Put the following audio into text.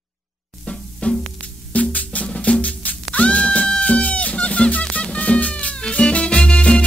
(no speech)